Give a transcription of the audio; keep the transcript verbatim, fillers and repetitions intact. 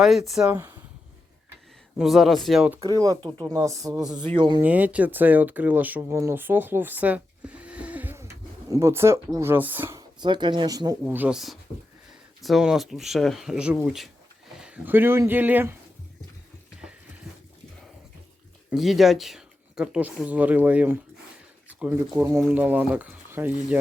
Ну, зараз я відкрила, тут у нас зйомні эти, це я відкрила, щоб воно сохло все. Бо це ужас. Це, звісно, ужас. Це у нас тут ще живуть хрюнділі. Їдять, картошку зварила їм, з комбікормом дала, так хай їдять.